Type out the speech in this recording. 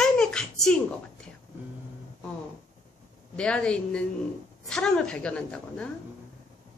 삶의 가치인 것 같아요. 내 안에 있는 사랑을 발견한다거나.